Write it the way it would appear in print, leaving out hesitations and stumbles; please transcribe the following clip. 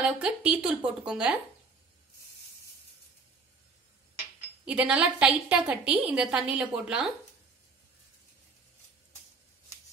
அளவுக்கு டீ தூள் போட்டுக்கோங்க. இதை நல்லா டைட்டா கட்டி இந்த தண்ணியில போடலாம்.